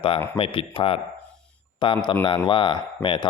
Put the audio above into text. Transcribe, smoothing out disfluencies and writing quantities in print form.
ต่างๆ ไม่ผิดพลาด ตามตำนานว่าแม่ทั